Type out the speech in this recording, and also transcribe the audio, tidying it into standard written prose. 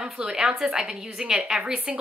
Fluid ounces. I've been using it every single